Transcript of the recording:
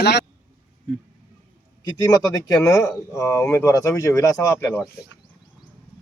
किती मताधिक्यानं उमेदवाराचा विजय होईल असं आपल्याला वाटतं?